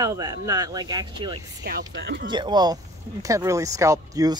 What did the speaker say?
Sell them, not like actually like scalp them. Yeah, well, you can't really scalp used.